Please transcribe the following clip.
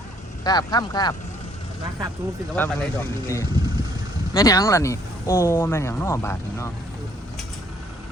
คาบค่ำคาบ มาครับทูสิกับว่าไปในดอกนี่ไง แม่นหยังล่ะนี่ โอ้แม่นหยังน้อบาทนี่เนาะ